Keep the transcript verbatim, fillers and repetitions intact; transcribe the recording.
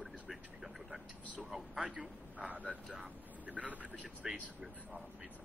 Is going to become productive. So I would argue uh, that um, in the mineral beneficiation space, we've uh, made some